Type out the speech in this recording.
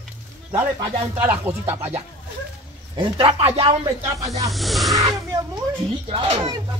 Dale para allá, entra las cositas para allá. Entra para allá, hombre, entra para allá. Mi amor. Sí, claro.